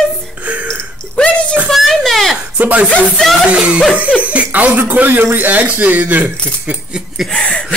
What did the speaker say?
Where did you find that? Somebody sent it to me. I was recording your reaction.